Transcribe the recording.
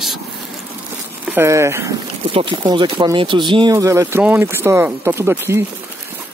Eu tô aqui com os equipamentozinhos eletrônicos, tá tudo aqui.